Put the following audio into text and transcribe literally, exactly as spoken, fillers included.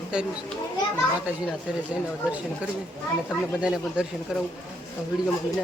ઉતાર્યું છે અને માતાજીના ઘરે જઈને હવે દર્શન કરવી અને તમને બધાને પણ દર્શન કરાવું. તો વિડીયોમાં.